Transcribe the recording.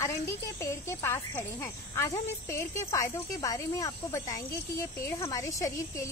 अरंडी के पेड़ के पास खड़े हैं। आज हम इस पेड़ के फायदों के बारे में आपको बताएंगे कि ये पेड़ हमारे शरीर के